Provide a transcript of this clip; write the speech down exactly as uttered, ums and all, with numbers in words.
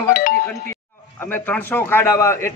વર્ષથી કન્ટિન્યુ અમે ત્રણસો કાર્ડ આવા.